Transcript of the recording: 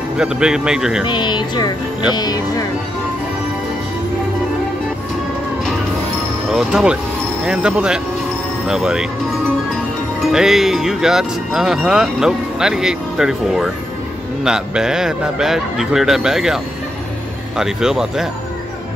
We got the big major here. Major. Yep. Major. Oh, double it. And double that. Nobody. Hey, you got, nope, 98.34. Not bad, not bad. You cleared that bag out. How do you feel about that?